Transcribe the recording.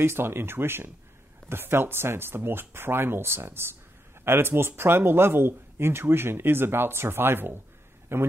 Based on intuition, the felt sense, the most primal sense. At its most primal level, intuition is about survival. And when